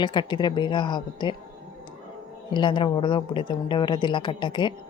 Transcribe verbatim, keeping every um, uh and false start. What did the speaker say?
ಕಟ್ಟಿದರೆ ಬೇಗ ಆಗುತ್ತೆ, ಇಲ್ಲಾಂದರೆ ಒಡೆದೋಗ್ಬಿಡುತ್ತೆ, ಉಂಡೆ ಬರೋದಿಲ್ಲ ಕಟ್ಟೋಕ್ಕೆ.